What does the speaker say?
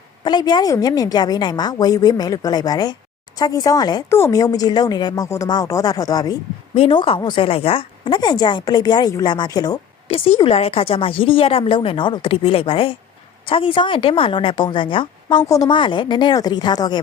ပလိပ်ပြားတွေကိုမျက်မြင်ပြပေးနိုင်မှဝယ်ယူပေးမယ်လို့ပြောလိုက်ပါတယ်။ချာကီဆောင်ကလည်းသူ့ကိုမယုံမကြည်လုံနေတဲ့မှောင်ခိုသမားကိုဒေါသထွက်သွားပြီးမေနိုးကောင်လို့ဆွဲလိုက်ကမနှက်ပြန်ကြရင်ပလိပ်ပြားတွေယူလာမှဖြစ်လို့ပစ္စည်းယူလာတဲ့အခါကျမှရီရီရတာမလုံးနဲ့နော်လို့သတိပေးလိုက်ပါတယ်။ချာကီဆောင်ရဲ့တင်းမာလွန်းတဲ့ပုံစံကြောင့်မှောင်ခိုသမားကလည်းနည်းနည်းတော့သတိထားသွားခဲ့။